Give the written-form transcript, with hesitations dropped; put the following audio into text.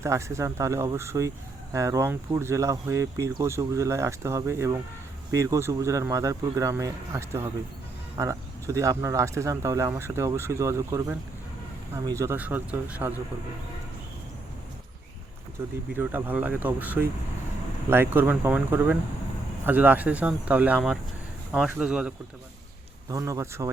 আসতে চান তাহলে অবশ্যই রংপুর জেলা হয়ে পীরগঞ্জ উপজেলায় আসতে হবে এবং পীরগঞ্জ উপজেলার মাদারপুর গ্রামে আসতে হবে। আর যদি আপনারা আসতে চান তাহলে আমার সাথে অবশ্যই যোগাযোগ করবেন, আমি যথাসাধ্য সাহায্য করব। যদি ভিডিওটা ভালো লাগে তো অবশ্যই লাইক করবেন, কমেন্ট করবেন। আর যদি আসতে চান তাহলে আমার সাথে যোগাযোগ করতে পারেন। ধন্যবাদ সবাই।